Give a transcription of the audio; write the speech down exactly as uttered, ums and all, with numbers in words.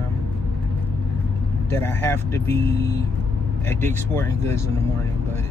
That I have to be at Dick's Sporting Goods in the morning, but.